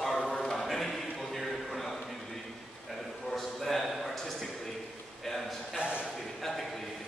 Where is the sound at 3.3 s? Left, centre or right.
Centre.